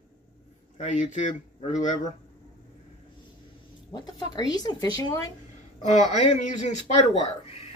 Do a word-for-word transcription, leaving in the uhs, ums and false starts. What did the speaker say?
Hi, YouTube, or whoever. What the fuck? Are you using fishing line? Uh, I am using spider wire.